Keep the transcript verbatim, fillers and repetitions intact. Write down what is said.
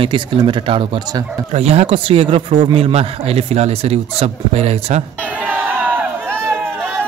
पैँतिस किलोमिटर टाढो पर्छ। र यहाँको श्री एग्रो फ्लोर मिलमा अहिले फिलहाल यसरी उत्सव भइरहेको छ।